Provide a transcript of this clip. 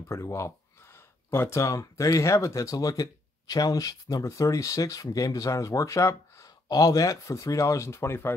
Pretty well. But there you have it. That's a look at challenge number 36 from Game Designers Workshop. All that for $3.25.